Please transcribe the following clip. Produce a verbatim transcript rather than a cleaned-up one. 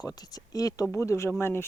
Котиться. І то буде вже в мене.